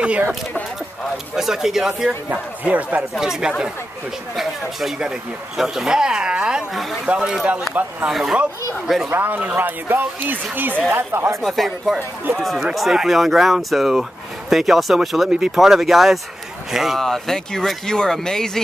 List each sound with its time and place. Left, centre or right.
1.1 s speech: centre
2.3 s speech: right
3.0 s speech: centre
6.7 s speech: centre
7.1 s speech: centre
8.1 s speech: centre
9.1 s speech: right
11.4 s speech: centre